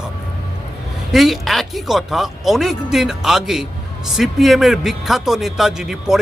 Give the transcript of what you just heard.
হবে। এই একই কথা অনেক দিন আগে সিপিএমের বিখ্যাত নেতা, যিনি পরে